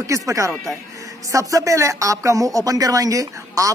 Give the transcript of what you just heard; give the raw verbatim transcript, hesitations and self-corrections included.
किस प्रकार होता है। सबसे पहले आपका मुंह ओपन करवाएंगे। आप।